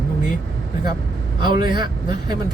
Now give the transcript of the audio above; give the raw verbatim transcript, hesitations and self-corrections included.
ตรงนี้นะครับ เอาเลยฮะนะให้มัน